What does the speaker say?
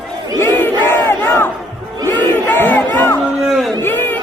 이재명! 이재명! 대통령의.